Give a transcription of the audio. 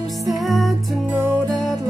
Sad to know that.